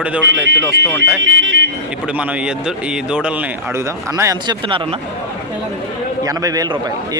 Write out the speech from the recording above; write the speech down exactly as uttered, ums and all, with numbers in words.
దూడలు ఎద్దులు వస్తూ ఉంటాయి. ఇప్పుడు మనం ఈ ఎద్దు ఈ దూడల్ని అడుగుదాం. అన్న, ఎంత చెప్తున్నారన్న? ఎనభై వేల రూపాయలు. ఏ.